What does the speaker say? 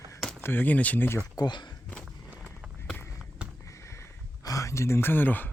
또 여기는 진흙이 없고, 이제 능선으로.